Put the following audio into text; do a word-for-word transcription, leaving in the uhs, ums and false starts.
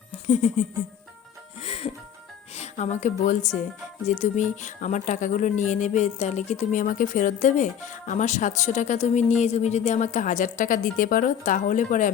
আমাকে বলছে যে তুমি আমার টাকাগুলো নিয়ে নেবে, তাহলে কি তুমি আমাকে ফেরত দেবে? আমার সাতশো টাকা তুমি নিয়ে তুমি যদি আমাকে হাজার টাকা দিতে পারো তাহলে পরে।